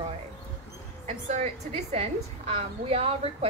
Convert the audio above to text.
And so to this end, we are requesting.